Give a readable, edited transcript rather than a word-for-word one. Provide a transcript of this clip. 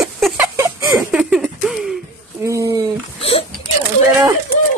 Pero.